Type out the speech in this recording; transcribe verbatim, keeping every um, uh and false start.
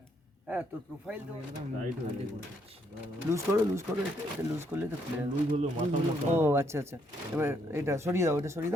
হ্যাঁ, তোর প্রোফাইল তো লুজ করো, লুজ করো, এটা এটা লুজ করলে তো খুলে যাবে। লুজ হলো মাথা। ও আচ্ছা আচ্ছা, এবার এটা সরিয়ে দাও, এটা সরিয়ে দাও।